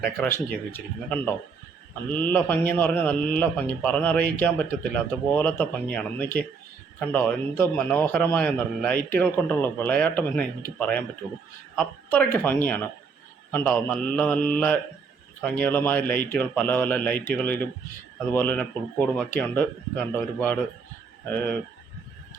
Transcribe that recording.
Decoration ചെയ്ത് വെച്ചിരിക്കുന്നത് കണ്ടോ. നല്ല ഭംഗിയെന്ന് പറഞ്ഞാൽ നല്ല ഭംഗി, പറഞ്ഞറിയിക്കാൻ പറ്റത്തില്ല, അതുപോലത്തെ ഭംഗിയാണ്. നോക്കിയേ കണ്ടോ, എന്ത് മനോഹരമായെന്നറിയാം. ലൈറ്റുകൾ കൊണ്ടുള്ള വിളയാട്ടം എന്നേ എനിക്ക് പറയാൻ പറ്റുള്ളൂ, അത്രയ്ക്ക് ഭംഗിയാണ്. കണ്ടോ, നല്ല നല്ല ഭംഗികളുമായ ലൈറ്റുകൾ, പല പല ലൈറ്റുകളിലും അതുപോലെ തന്നെ പുൽക്കൂടുമൊക്കെയുണ്ട്. കണ്ടോ, ഒരുപാട്.